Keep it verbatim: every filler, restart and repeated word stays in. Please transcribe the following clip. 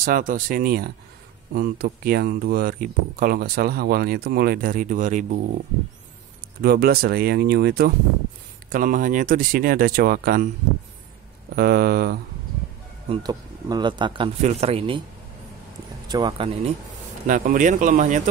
Atau Xenia untuk yang dua ribu, kalau nggak salah awalnya itu mulai dari dua ribu dua belas lah, yang new itu kelemahannya itu di sini ada coakan eh, untuk meletakkan filter ini, coakan ini. Nah, kemudian kelemahannya itu